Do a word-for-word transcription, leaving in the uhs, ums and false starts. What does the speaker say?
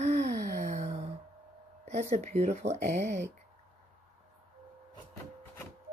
Wow, that's a beautiful egg.